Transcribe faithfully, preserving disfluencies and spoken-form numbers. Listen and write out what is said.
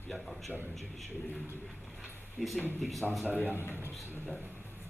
Ya akşam önceki şeyle ilgili. Neyse gittik, Sansaryan var o sırada.